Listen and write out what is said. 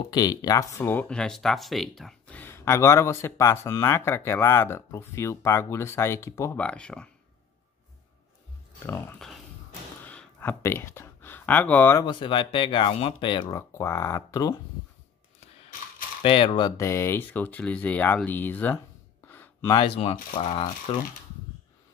Ok, a flor já está feita. Agora você passa na craquelada pro fio, pra agulha sair aqui por baixo, ó. Pronto. Aperta. Agora você vai pegar uma pérola 4, pérola 10, que eu utilizei a lisa, mais uma 4.